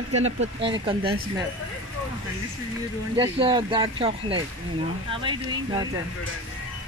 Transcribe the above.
Not gonna put any condensed milk. This is you don't. Just dark chocolate. How are you doing? Nothing.